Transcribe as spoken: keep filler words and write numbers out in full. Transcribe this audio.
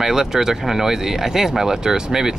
My lifters are kind of noisy. I think it's my lifters. Maybe it's